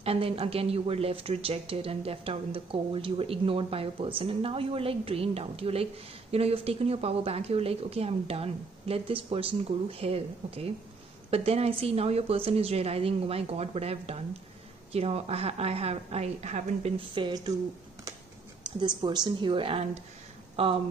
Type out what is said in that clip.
And then again, you were left rejected and left out in the cold. You were ignored by a person, and now you are like drained out. You're like, you know, you've taken your power back. You're like, okay, I'm done. Let this person go to hell, okay? But then I see now your person is realizing, oh my God, what I've done. You know, I haven't been fair to this person here, and